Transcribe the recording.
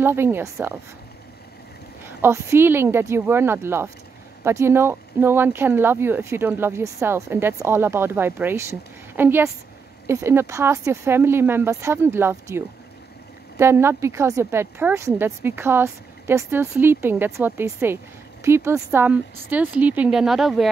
Loving yourself or feeling that you were not loved. But you know, no one can love you if you don't love yourself, and that's all about vibration. And yes, if in the past your family members haven't loved you, then not because you're a bad person, that's because they're still sleeping. That's what they say. People, some still sleeping, they're not aware.